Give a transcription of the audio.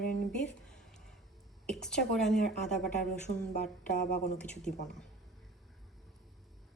Beef. Extra করে আমি আর আদা বাটা, রসুন বাটা বা কোনো কিছু দিব না।